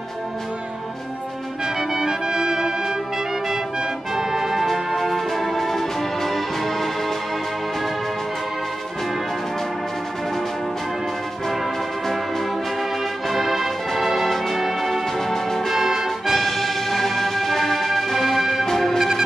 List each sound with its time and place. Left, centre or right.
1.8 s music: centre
4.1 s music: centre
13.3 s music: centre
15.1 s music: centre
15.7 s music: centre
18.9 s music: centre